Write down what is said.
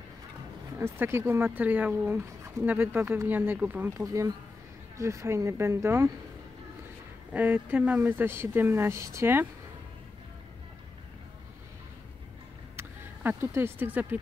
Z takiego materiału, nawet bawełnianego wam powiem, że fajne będą. Te mamy za 17. A tutaj z tych za